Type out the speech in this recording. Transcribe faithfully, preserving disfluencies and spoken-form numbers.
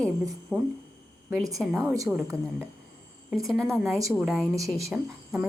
Table spoon വെളിച്ചെണ്ണ ഒഴിച്ചു കൊടുക്കുന്നുണ്ട്. വെളിച്ചെണ്ണ നന്നായി ചൂടായതിന് ശേഷം നമ്മൾ